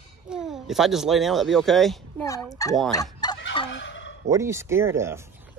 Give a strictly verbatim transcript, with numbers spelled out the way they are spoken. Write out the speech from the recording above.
Yeah. If I just lay down, would that be okay? No. Why? No. What are you scared of?